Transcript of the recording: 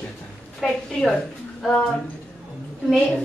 Patriot में।